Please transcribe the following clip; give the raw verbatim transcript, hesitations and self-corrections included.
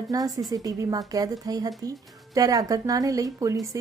ઘટના સીસીટીવીમાં કેદ થઈ હતી. ત્યારે આ ઘટનાને લઈ પોલીસે